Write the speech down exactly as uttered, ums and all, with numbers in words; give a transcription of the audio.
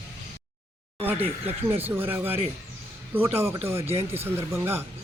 వాటి లక్ష్మీనరసింహారావు గారి నూట ఒకటవ జయంతి సందర్భంగా.